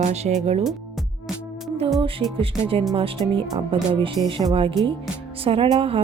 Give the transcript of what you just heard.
ಶುಭಾಶಯಗಳು. ಇಂದು ಶ್ರೀಕೃಷ್ಣ ಜನ್ಮಾಷ್ಟಮಿ ಹಬ್ಬದ ವಿಶೇಷವಾಗಿ ಸರಳ.